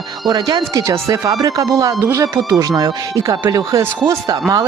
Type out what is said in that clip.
У радянські часи фабрика була дуже потужною, і капелюхи з Хуста мали.